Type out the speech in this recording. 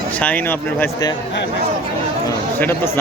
শাহিনও আপনার ভাইস্তে? সেটা তো।